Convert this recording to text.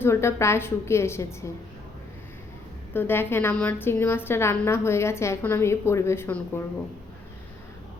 ঝোলটা প্রায় শুকিয়ে এসেছে। তো দেখেন আমার চিংড়ি মাছটা রান্না হয়ে গেছে, এখন আমি পরিবেশন করব।